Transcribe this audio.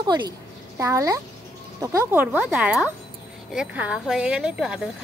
করি, তাহলে তোকেও করবো, দাঁড়াও। এদের খাওয়া হয়ে গেলে একটু আদর।